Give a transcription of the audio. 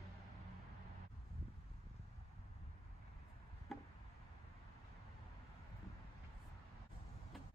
(no speech)